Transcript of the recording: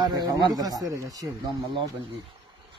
خاوند دام الله بندی.